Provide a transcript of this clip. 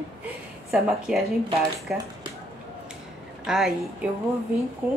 Essa maquiagem básica. Aí eu vou vir com